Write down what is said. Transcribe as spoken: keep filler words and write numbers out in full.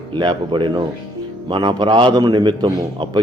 లేపబడెను. మన అపరాధము నిమిత్తము అప్ప.